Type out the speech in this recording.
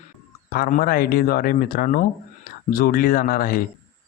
Farmer IDद्वारे मित्रांनो जोडली जाणार आहे.